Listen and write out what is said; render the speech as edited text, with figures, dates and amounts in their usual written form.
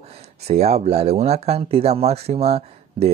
Se habla de una cantidad máxima de